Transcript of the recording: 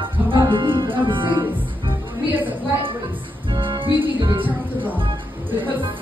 I'm about to leave, but I'm going to say this. We as a black race, we need to return to God. Because